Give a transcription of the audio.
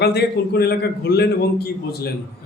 সকাল থেকে কোন কোন এলাকা ঘুরলেন এবং কি বুঝলেন?